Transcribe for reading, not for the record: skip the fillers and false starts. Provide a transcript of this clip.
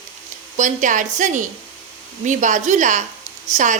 पण त्या अडचणी मी बाजूला सार.